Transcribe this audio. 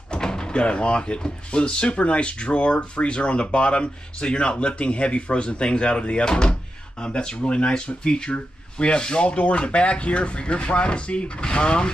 Gotta unlock it. With a super nice drawer freezer on the bottom, so you're not lifting heavy frozen things out of the upper. That's a really nice feature. We have draw door in the back here for your privacy.